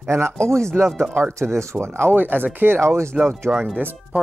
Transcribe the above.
And I always loved the art to this one. As a kid, I always loved drawing this part.